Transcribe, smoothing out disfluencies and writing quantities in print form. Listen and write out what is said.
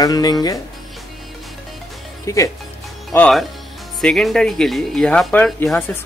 देंगे, ठीक है। और सेकेंडरी के लिए यहाँ पर, यहाँ से।